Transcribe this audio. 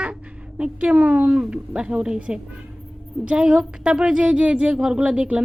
কেমন বাসা উঠাইছে। যাই হোক, তারপরে যে যে যে ঘরগুলো দেখলাম।